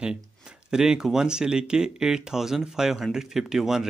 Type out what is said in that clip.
है। रैंक 1 से लेके 8551।